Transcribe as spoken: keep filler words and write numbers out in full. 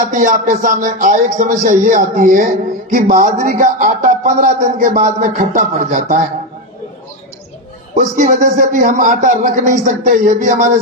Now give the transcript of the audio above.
आती है आपके सामने। आ एक समस्या ये आती है कि बाजरी का आटा पंद्रह दिन के बाद में खट्टा पड़ जाता है, उसकी वजह से भी हम आटा रख नहीं सकते। ये भी हमारे।